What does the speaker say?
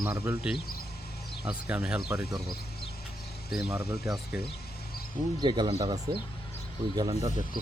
মার্বেলটি আজকে আমি হেল্পারি করব। তো এই মার্বেলটি আজকে ওই যে ক্যালেন্ডার আছে, ওই ক্যালেন্ডার একটু।